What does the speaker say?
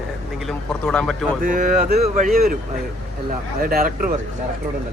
എന്തെങ്കിലും പുറത്തു വിടാൻ പറ്റുമോ? അത് വഴിയേ വരും. അത് എല്ലാം അത് ഡയറക്ടർ പറയും. ഡയറക്ടറോട്.